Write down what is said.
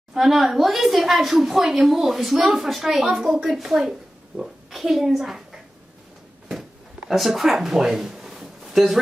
I know. What is the actual point in war? It's really frustrating. I've got a good point. What? Killing Zach. That's a crap point. There's